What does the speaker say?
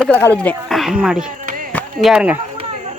அடுக்கில் கால் வச்சுட்டேன். அம்மாடி, இங்கே யாருங்க.